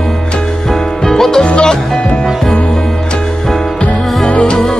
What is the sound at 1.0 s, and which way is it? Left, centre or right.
Music, centre.